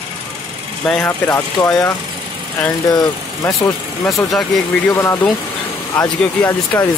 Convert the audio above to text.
मैं यहाँ पे रात को आया एंड मैं सोचा कि एक वीडियो बना दूँ आज, क्योंकि आज इसका।